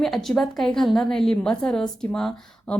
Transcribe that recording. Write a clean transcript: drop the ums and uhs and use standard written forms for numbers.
मी अजिबात काही घालणार नाही, लिंबाचा रस किंवा.